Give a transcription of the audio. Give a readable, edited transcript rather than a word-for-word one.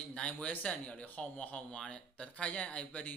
နိုင်ပွဲဆက်နေရလေဟောင်မဟောင်မနဲ့တခါကျရင်အဲ့ပတီ။